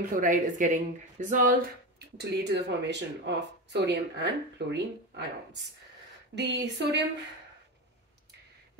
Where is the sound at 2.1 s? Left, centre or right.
Right.